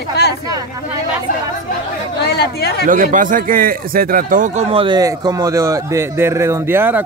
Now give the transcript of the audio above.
Lo que pasa es que se trató como de redondear a